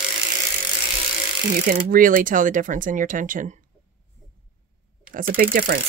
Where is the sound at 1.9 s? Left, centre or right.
Right.